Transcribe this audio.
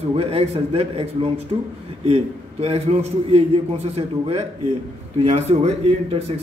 हो गया x such that x belongs to A। तो x belongs to ए, ये कौन सा सेट हो गया ए। तो यहाँ से हो गया ए इंटरसेक्शन।